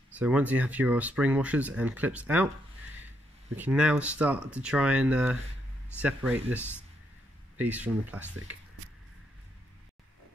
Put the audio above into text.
So once you have your spring washers and clips out, we can now start to try and separate this piece from the plastic.